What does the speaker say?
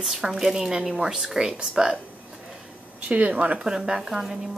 From getting any more scrapes, but she didn't want to put them back on anymore.